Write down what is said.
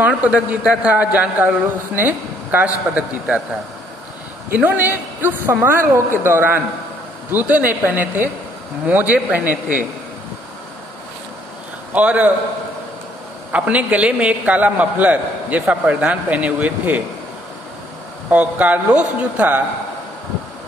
स्वर्ण पदक जीता था, जॉन कार्लोस ने कांस्य पदक जीता था। इन्होंने उस समारोह के दौरान जूते नहीं पहने थे, मोजे पहने थे और अपने गले में एक काला मफलर जैसा परिधान पहने हुए थे। और कार्लोस जो था।